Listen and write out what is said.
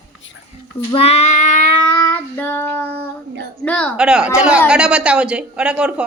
વાદળ. અડ. ચલો, અડ બતાવો જોઈ. અડ ઓળખો.